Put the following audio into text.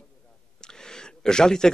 Žalite.